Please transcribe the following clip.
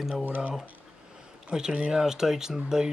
Know-it-all. At least they're in the United States, and they